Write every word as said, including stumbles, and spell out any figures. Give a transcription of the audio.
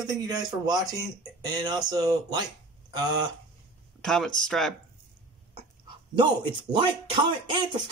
Thank you guys for watching, and also like, uh, Comment, subscribe. No, it's like, comment, and subscribe.